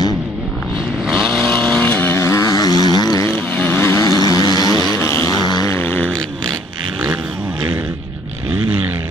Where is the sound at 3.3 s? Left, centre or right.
Left.